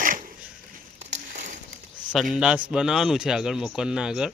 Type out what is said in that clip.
સંડાસ બનાવવાનું છે આગળ, મકાનના આગળ.